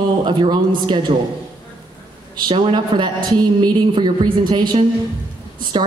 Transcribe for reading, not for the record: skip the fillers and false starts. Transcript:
Of your own schedule. Showing up for that team meeting for your presentation,